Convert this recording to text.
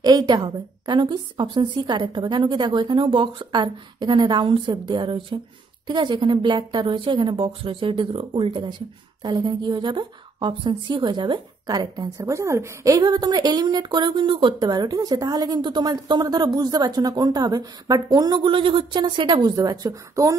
এইটা হবে, কেন কি option C correct হবে। কেন কি দেখো, এখানেও বক্স আর এখানে রাউন্ড শেপ দেওয়া রয়েছে, ঠিক আছে? এখানে ব্ল্যাকটা রয়েছে, এখানে বক্স রয়েছে, এটা দুটো উল্টে গেছে। তাহলে এখানে কি হয়ে যাবে? অপশন সি হয়ে যাবে কারেক্ট অ্যান্সার। বোঝা গেল? এইভাবে তোমরা এলিমিনেট করেও কিন্তু করতে পারো, ঠিক আছে? তাহলে কিন্তু তোমরা ধরো বুঝতে পারছো না কোনটা হবে, বাট অন্যগুলো যে হচ্ছে না সেটা বুঝতে পারছো তো। অন্য।